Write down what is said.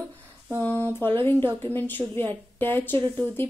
Following document should be attached to the.